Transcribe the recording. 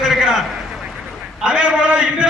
இருக்கிறார். அதே போல.